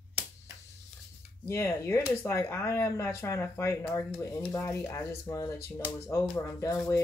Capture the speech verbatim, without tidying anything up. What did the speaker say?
Yeah, you're just like, I am not trying to fight and argue with anybody. I just wanna let you know it's over. I'm done with.